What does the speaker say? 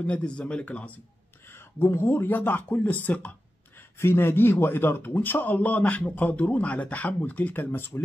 نادي الزمالك العظيم، جمهور يضع كل الثقة في ناديه وإدارته، وإن شاء الله نحن قادرون على تحمل تلك المسؤولية.